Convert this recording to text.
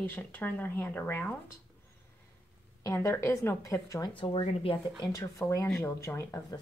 Patient turn their hand around, and there is no PIP joint, so we're going to be at the interphalangeal joint of the